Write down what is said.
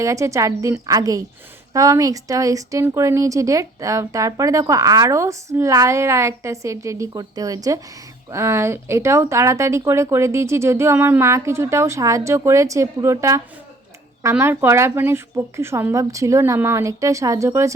গেছে 4 দিন আগেই, তাও আমি এক্সট্রা এক্সটেন্ড করে নিয়েছি ডেট। তারপরে দেখো আরও লালের আর একটা সেট রেডি করতে হয়েছে, এটাও তাড়াতাড়ি করে করে দিয়েছি, যদিও আমার মা কিছুটাও সাহায্য করেছে, পুরোটা আমার করার মানে পক্ষে সম্ভব ছিল না, মা অনেকটাই সাহায্য করেছে।